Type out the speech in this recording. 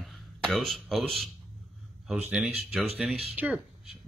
Joe's? Ho's? Ho's Denny's? Joe's Denny's? Sure.